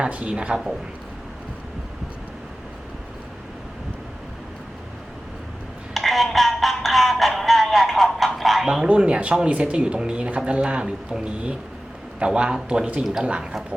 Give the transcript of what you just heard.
นาทีนะครับผม คืนการตั้งค่ากรุณาอย่าถอดปลั๊กไฟ บางรุ่นเนี่ยช่องรีเซ็ตจะอยู่ตรงนี้นะครับ ด้านล่างหรือตรงนี้ แต่ว่าตัวนี้จะอยู่ด้านหลังครับผม